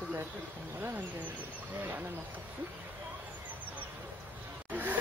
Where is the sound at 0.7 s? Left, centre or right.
Right.